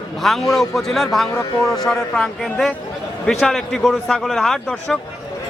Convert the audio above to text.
ভাঙ্গুড়া উপজেলার ভাঙ্গুড়া পৌর শহরের প্রাণকেন্দ্রে বিশাল একটি গরু ছাগলের হাট। দর্শক,